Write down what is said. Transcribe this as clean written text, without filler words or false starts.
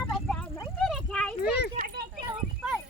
બધા મંદિરે જાય છે, ચડે છે ઉપર.